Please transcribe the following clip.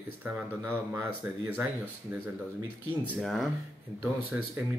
Está abandonado más de 10 años, desde el 2015. Ya. Entonces, en mi